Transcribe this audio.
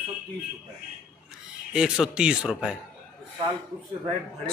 130 रुपये। 130 रुपये। इस साल कुछ रेट बढ़े।